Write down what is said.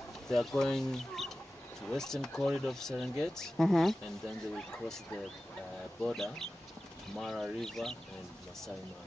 They are going to Western Corridor of Serengeti, and then they will cross the border to Mara River and Masai Mara.